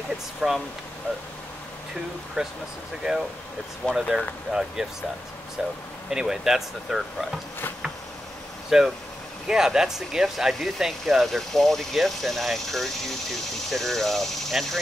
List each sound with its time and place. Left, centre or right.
0.4 s speech: centre
2.4 s speech: centre
3.8 s speech: centre
4.5 s speech: centre
8.6 s speech: centre